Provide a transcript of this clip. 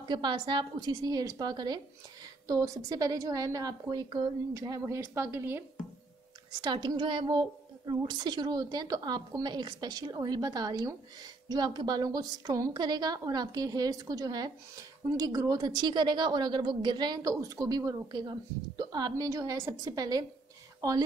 आपके पास है, आप उसी से हेयर स्पा करें। तो सबसे पहले जो है मैं आपको एक जो है वो हेयर स्पा के लिए स्टार्टिंग जो है वो रूट्स से शुरू होते हैं। तो आपको मैं एक स्पेशल ऑयल बता रही हूँ जो आपके बालों को स्ट्रॉन्ग करेगा और आपके हेयर्स को जो है उनकी ग्रोथ अच्छी करेगा और अगर वो गिर रहे हैं तो उसको भी वो रोकेगा। तो आपने जो है सबसे पहले ऑलिव।